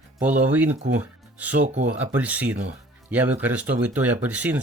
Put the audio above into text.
половинку соку апельсину. Я використовую той апельсин,